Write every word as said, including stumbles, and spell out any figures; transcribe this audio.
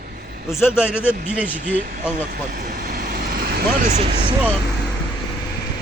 Özel dairede Birecik'i anlatmaktı. Maalesef şu an.